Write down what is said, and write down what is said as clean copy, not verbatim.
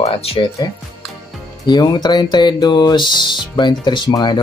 At 7. Yung 32, 23 mga idol.